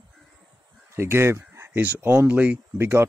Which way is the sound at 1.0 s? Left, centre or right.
Right.